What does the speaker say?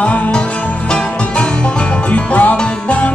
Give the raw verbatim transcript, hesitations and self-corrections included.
You probably done.